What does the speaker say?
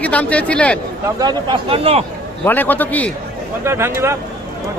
কি দাম চেয়েছিলেন? 55। বলে কত কি? 50 ভাঙিবা।